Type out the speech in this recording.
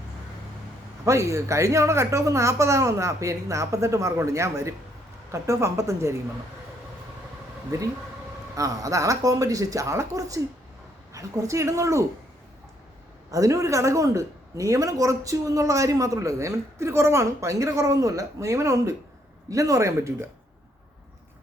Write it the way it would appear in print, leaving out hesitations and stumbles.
അപ്പോൾ ഈ കഴിഞ്ഞ തവണ കട്ട് ഓഫ് 40ആണ് വന്നത്. അപ്പോൾ എനിക്ക് 48 മാർക്കുണ്ട്, ഞാൻ വരും. കട്ട് ഓഫ് 55 ആയിരിക്കും വന്നത്. ഇവർ അതാണ് കോമ്പറ്റീഷൻ. ആളെ കുറച്ച് ഇടുന്നുള്ളൂ. അതിനും ഒരു ഘടകമുണ്ട്. നിയമനം കുറച്ചു എന്നുള്ള കാര്യം മാത്രമല്ല, നിയമനം ഇത്തിരി കുറവാണ്, ഭയങ്കര കുറവൊന്നുമല്ല, നിയമനമുണ്ട്, ഇല്ലെന്ന് പറയാൻ പറ്റൂല.